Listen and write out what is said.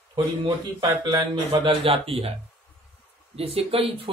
थोड़ी मोटी पाइपलाइन में बदल जाती है। जैसे कई।